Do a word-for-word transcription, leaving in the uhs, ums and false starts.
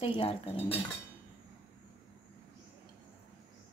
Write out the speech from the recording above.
तैयार करेंगे।